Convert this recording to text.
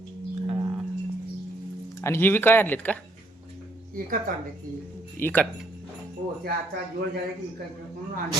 हां, आणि ही विकाय आणलीत का? एकच आणले ती. इकत? हो, ते आता जोड झाले की एकाच म्हणून आणले.